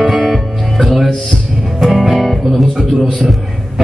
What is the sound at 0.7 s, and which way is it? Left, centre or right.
Music, centre.